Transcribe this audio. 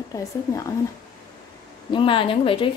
Trầy xước nhỏ như này. Nhưng mà những cái vị trí.